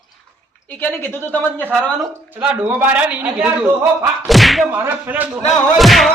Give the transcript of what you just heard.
એ કેને કીધું તું તમને અહીંયા સારવાનું? પેલા ડોહો બાર ને એને કીધું તું. ડોહો મારા પેલા ડોહો. લે હોય, લે.